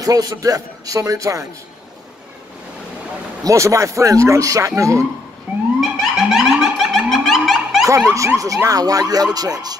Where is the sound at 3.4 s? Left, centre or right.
Right.